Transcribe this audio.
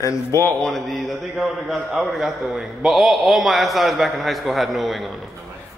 And bought one of these, I think I would have got the wing. But all my SIs back in high school had no wing on them.